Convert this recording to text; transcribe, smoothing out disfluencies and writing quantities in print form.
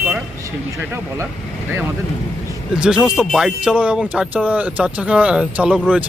করার সেই বিষয়টা বলার, এটাই আমাদের মূল উদ্দেশ্য। যে সমস্ত বাইক চালক এবং চার চাকা চালক রয়েছে।